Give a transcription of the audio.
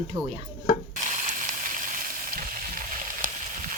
ठेवूया.